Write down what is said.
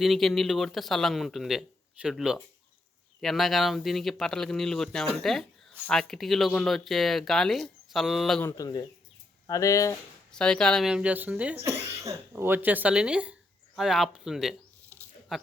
దీనికి నీళ్ళు కొడితే చల్లంగా ఉంటుంది షెడ్లో. ఎండాకాలం దీనికి పట్టలకి నీళ్ళు కొట్టినామంటే ఆ కిటికీలో గుండా వచ్చే గాలి చల్లగా ఉంటుంది. అదే చలికాలం ఏం చేస్తుంది? వచ్చే చలిని అది ఆపుతుంది.